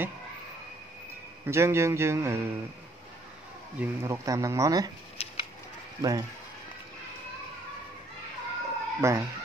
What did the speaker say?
អញ្ចឹងយើងរកតាមហ្នឹងមកណាបាទ។ បាទ។